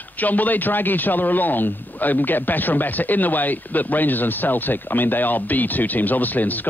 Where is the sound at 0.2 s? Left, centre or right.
Left.